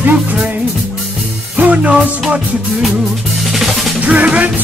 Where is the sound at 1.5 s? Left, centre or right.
Right.